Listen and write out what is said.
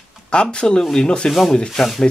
Absolutely nothing wrong with this transmitter.